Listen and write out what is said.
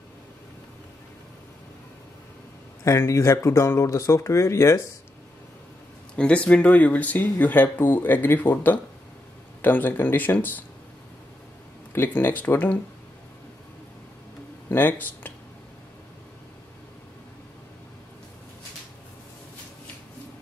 And you have to download the software. Yes. In this window you will see you have to agree for the terms and conditions. Click next button. Next.